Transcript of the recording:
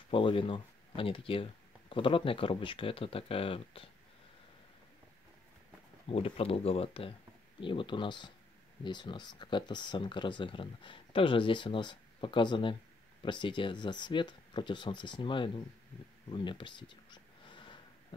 В половину. Они такие квадратная коробочка, это такая вот более продолговатая. И вот у нас здесь у нас какая-то сценка разыграна. Также здесь у нас показаны, простите за свет, против солнца снимаю, ну вы меня простите уже.